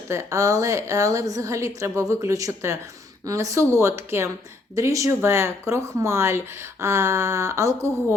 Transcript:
Але взагалі треба виключити солодке, дріжджове, крохмаль, алкоголь.